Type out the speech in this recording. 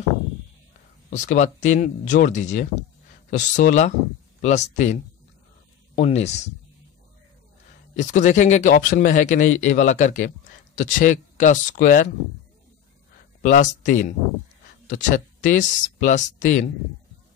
उसके बाद 3 जोड़ दीजिए तो 16 प्लस 3 19। इसको देखेंगे कि ऑप्शन में है कि नहीं ये वाला करके, तो 6 का स्क्वायर प्लस 3 तो 36 प्लस 3।